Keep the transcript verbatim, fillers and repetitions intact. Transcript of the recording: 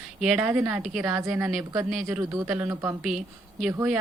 ఏడాది నాటికి రాజైన నెబుకద్నెజరు దూతలను పంపి యెహోయా.